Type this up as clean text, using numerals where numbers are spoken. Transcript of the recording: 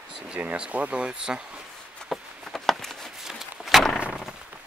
Сиденья складываются.